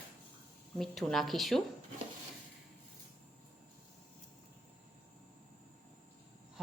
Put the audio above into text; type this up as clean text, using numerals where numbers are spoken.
મીઠું નાખીશું.